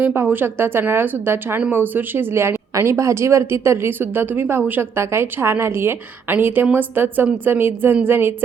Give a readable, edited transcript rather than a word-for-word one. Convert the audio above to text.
तुम्ही पाहू शकता चणाडाळसुद्धा छान मऊसूर शिजले आणि भाजीवरती तर्रीसुद्धा तुम्ही पाहू शकता काय छान आली आहे. आणि इथे मस्त चमचमीत झणझणीत.